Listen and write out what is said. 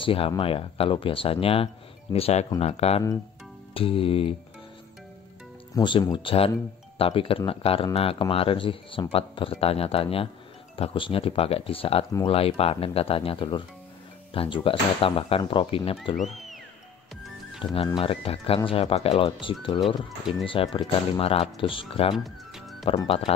Hama ya. Kalau biasanya ini saya gunakan di musim hujan, tapi karena kemarin sih sempat bertanya-tanya, bagusnya dipakai di saat mulai panen katanya dulur. Dan juga saya tambahkan Propineb dulur. Dengan merek dagang saya pakai Logic dulur. Ini saya berikan 500 gram per 400.